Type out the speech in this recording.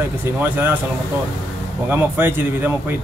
Que si no hay se hacen los motores. Pongamos fecha y dividimos pista.